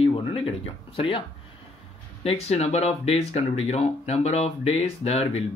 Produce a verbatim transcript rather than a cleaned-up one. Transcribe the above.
ஒன்றுன்னு கிடைக்கும். சரியா? Next number of days கண்டுபிடிக்கிறோம். Number of days there will.